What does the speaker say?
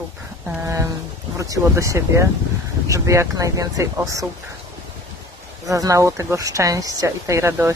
Wróciło do siebie, żeby jak najwięcej osób zaznało tego szczęścia i tej radości.